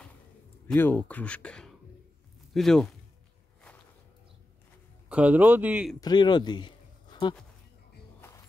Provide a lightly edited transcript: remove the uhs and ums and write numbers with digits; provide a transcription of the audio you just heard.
Vidi ovo kruška. Vidi ovo. Kad rodi, prirodi. Ha.